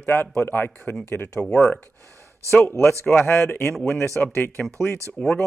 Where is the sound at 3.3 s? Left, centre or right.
Left.